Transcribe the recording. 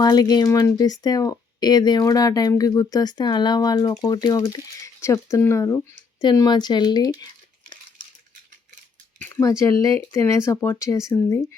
వాళ్ళకి ఏమనిపిస్తే, ఏ దేవుడు ఆ టైంకి గుర్తొస్తే అలా వాళ్ళు ఒక్కొక్కటి ఒకటి చెప్తున్నారు. తను మా చెల్లి తినే సపోర్ట్ చేసింది.